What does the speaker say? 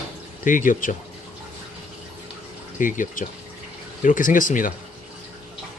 되게 귀엽죠? 되게 귀엽죠? 이렇게 생겼습니다.